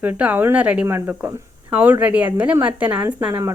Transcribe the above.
ಬಿಟ್ಟು ಅವಳನ್ನ ರೆಡಿ ಮಾಡಬೇಕು. ಅವಳು ರೆಡಿ ಆದಮೇಲೆ ಮತ್ತೆ ನಾನು ಸ್ನಾನ.